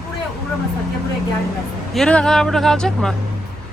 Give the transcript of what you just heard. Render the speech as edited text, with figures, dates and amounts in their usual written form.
Buraya uğramasak ya buraya gelmesek. Yarına kadar burada kalacak mı?